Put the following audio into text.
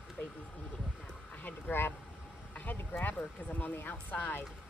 The baby's eating it now. I had to grab her because I'm on the outside.